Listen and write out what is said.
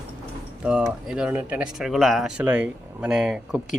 তো এই ধরনের ট্রানজিস্টরগুলো আসলে মানে খুব।